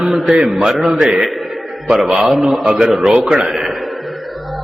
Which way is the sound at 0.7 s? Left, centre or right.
Centre.